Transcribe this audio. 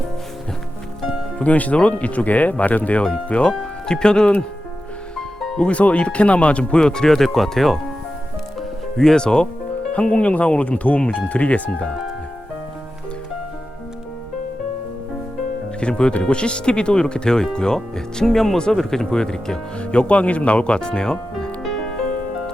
조경시설은 이쪽에 마련되어 있고요. 뒤편은 여기서 이렇게나마 좀 보여드려야 될 것 같아요. 위에서 항공 영상으로 좀 도움을 좀 드리겠습니다. 이렇게 좀 보여드리고 CCTV도 이렇게 되어 있고요. 측면 모습 이렇게 좀 보여드릴게요. 역광이 좀 나올 것 같으네요.